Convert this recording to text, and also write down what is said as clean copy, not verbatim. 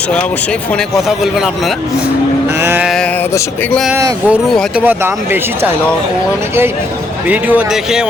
অবশ্যই ফোনে কথা বলবেন আপনারা। দর্শক, এগুলা গরু হয়তোবা দাম বেশি চাইলো, অনেকেই ভিডিও দেখে।